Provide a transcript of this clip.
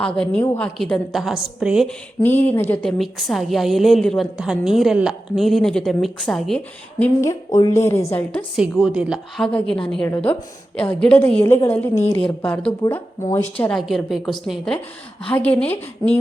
ಆಗ ನೀವು ಹಾಕಿದಂತಹ ಸ್ಪ್ರೇ ನೀರಿನ ಜೊತೆ ಮಿಕ್ಸ್ ಆಗಿ, ಆ ಎಲೆಯಲ್ಲಿರುವಂತಹ ನೀರೆಲ್ಲ ನೀರಿನ ಜೊತೆ ಮಿಕ್ಸ್ ಆಗಿ ನಿಮಗೆ ಒಳ್ಳೆಯ ರಿಸಲ್ಟ್ ಸಿಗುವುದಿಲ್ಲ. ಹಾಗಾಗಿ ನಾನು ಹೇಳೋದು, ಗಿಡದ ಎಲೆಗಳಲ್ಲಿ ನೀರು ಇರಬಾರ್ದು, ಬುಡ ಮಾಯಿಶ್ಚರ್ ಆಗಿರಬೇಕು ಸ್ನೇಹಿತರೆ. ಹಾಗೆಯೇ ನೀವು.